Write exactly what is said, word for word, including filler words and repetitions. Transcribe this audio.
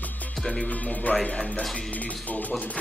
It's gonna be a bit more bright, and that's usually used for positive.